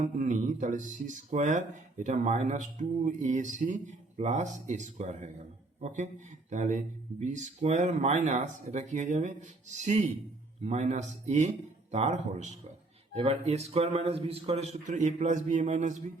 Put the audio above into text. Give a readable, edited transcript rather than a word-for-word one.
নিই, তাহলে C square, এটা minus two AC plus A square হয়ে গেল। ওকে, তাহলে B square minus, এটা কি হয়ে যাবে? সি মাইনাস এ তার হোল স্কোয়ার। এবার এ square minus B স্কোয়ারের সূত্র a plus b, a minus b।